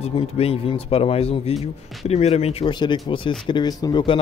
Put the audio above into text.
Muito bem-vindos para mais um vídeo. Primeiramente, gostaria que você se inscrevesse no meu canal.